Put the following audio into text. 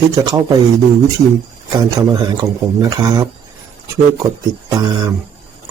ที่จะเข้าไปดูวิธีการทำอาหารของผมนะครับ ช่วยกดติดตาม